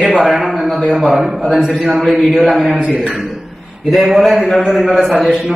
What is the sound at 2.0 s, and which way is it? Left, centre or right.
Speech, centre.